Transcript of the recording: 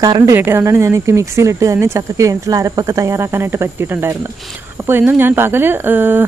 Current കിട്ടി. അതുകൊണ്ടാണ് ഞാൻ എനിക്ക് മിക്സിയിലിട്ട് തന്നെ ചക്കയ്ക്ക് വേണ്ടിയിട്ടുള്ള അരപ്പൊക്കെ തയ്യാറാക്കാനായിട്ട് പറ്റിയിട്ടുണ്ടായിരുന്നു. അപ്പോൾ എന്നും ഞാൻ പകൽ